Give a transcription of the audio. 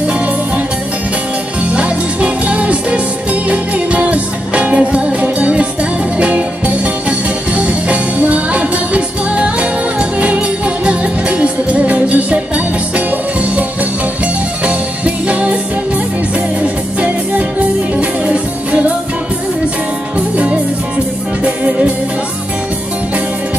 Βάζεις φωτιά στο σπίτι μας και θα το κάνεις στάχτη. Μα θα τις πάω γρήγορα τις τρέζου σε τάξη. Πήγα σε μάγισσες, σε κατορίες, εδώ που χάνεσαι όλες τις νύχτες.